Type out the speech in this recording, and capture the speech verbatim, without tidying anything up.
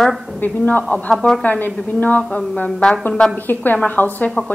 বিভিন্ন অভাৱৰ কাৰণে বিভিন্ন বা কোনোবা বিশেষকৈ আমাৰ হাউচৱাইফসকল।